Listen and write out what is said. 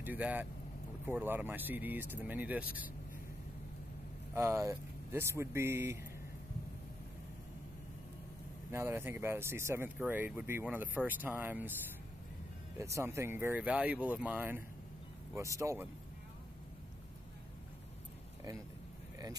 Do that, record a lot of my CDs to the MiniDiscs. This would be, now that I think about it, see, 7th grade would be one of the first times that something very valuable of mine was stolen. And